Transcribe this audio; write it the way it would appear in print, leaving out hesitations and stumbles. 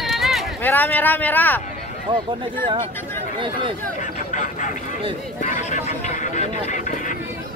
Merah, merah, merah. Oh, kono iki ya. Wis, wis. Wis.